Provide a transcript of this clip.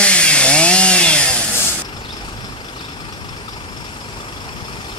(no speech)